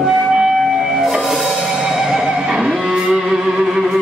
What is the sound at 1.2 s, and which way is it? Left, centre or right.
Music, centre.